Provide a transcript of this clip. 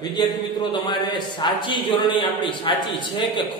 વિદ્યાર્થી મિત્રો, તમારે સાચી જોડણી આપણી સાચી છે કે